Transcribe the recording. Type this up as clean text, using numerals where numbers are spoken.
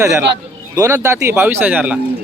हजारला. दोनच दाती, 22,000ला.